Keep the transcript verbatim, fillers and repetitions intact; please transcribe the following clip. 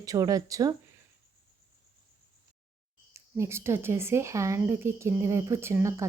చూడొచ్చు. నెక్స్ట్ వచ్చేసి హ్యాండ్కి కింది వైపు చిన్న.